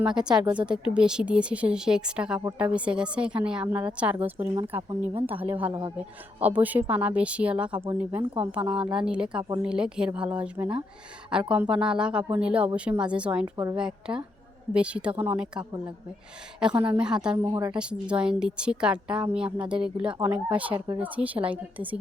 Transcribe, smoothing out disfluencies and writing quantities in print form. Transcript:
আমাকে 4 গজ একটু বেশি দিয়েছি, সে এক্সট্রা কাপড়টা বেঁচে গেছে। এখানে আপনারা 4 গজ পরিমাণ কাপড় নেবেন, তাহলে ভালো হবে। অবশ্যই পানা বেশিওয়ালা কাপড় নেবেন, কম পানাওয়ালা নিলে কাপড় নিলে ঘের ভালো আসবে না। আর কম পানাওয়ালা কাপড় নিলে অবশ্যই মাঝে জয়েন্ট পড়বে একটা বেশি, তখন অনেক কাপড় লাগবে। এখন আমি হাতার মোহরাটা জয়েন্ট দিচ্ছি। কাটটা আমি আপনাদের এগুলো অনেকবার শেয়ার করেছি, সেলাই করতেছি।